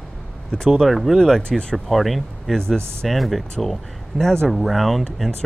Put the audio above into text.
The tool that I really like to use for parting is this Sandvik tool. It has a round insert.